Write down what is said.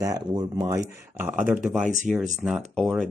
That where my other device here is not already.